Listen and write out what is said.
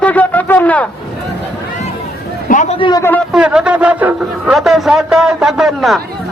থাকবেন না। মাতাজি যেখানে রথের সাইডটায় থাকবেন না।